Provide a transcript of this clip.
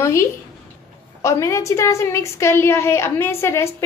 ही। और मैंने अच्छी तरह से मिक्स कर लिया है। अब मैं इसे रेस्ट पे।